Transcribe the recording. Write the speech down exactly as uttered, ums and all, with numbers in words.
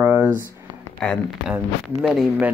And, and many, many.